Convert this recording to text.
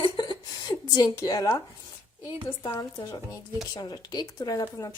Dzięki, Ela. I dostałam też od niej dwie książeczki, które na pewno